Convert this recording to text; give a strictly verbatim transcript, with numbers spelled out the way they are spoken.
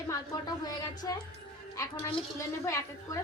মালপোয়াটা হয়ে গেছে, এখন আমি তুলে নেব এক এক করে।